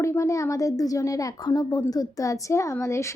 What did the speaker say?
পরিমাণে আমাদের দুজনের এখনও বন্ধুত্ব আছে। আমাদের।